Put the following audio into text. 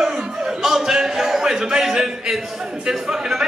Alton, you're always amazing. It's fucking amazing.